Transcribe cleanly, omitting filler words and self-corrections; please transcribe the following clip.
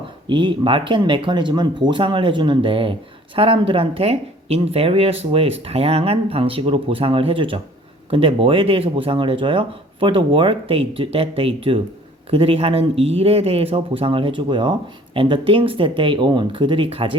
이 마켓 메커니즘은 보상을 해주는데 사람들한테 in various ways, 다양한 방식으로 보상을 해주죠. 근데 뭐에 대해서 보상을 해줘요? For the work that they do. 그들이 하는 일에 대해서 보상을 해주고요. And the things that they own. 그들이 가진